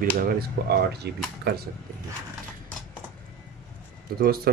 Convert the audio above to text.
लगाकर इसको 8 GB कर सकते हैं। तो दोस्तों।